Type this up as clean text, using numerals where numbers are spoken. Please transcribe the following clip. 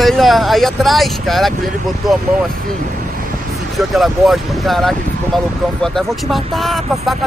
Aí atrás, caraca, ele botou a mão assim, sentiu aquela gosma, caraca, ele ficou malucão, foi atrás, vou te matar com a faca.